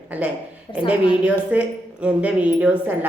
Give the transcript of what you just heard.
അല്ലേ? എന്റെ വീഡിയോസ്.